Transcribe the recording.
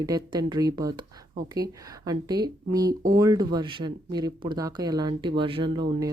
Death and rebirth. Okay, అంటే మీ old version, మీరు ఇప్పుడు దాకా ఎలాంటి వర్జన్లో.